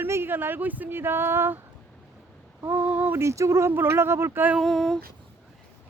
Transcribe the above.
갈매기가 날고 있습니다. 우리 이쪽으로 한번 올라가 볼까요?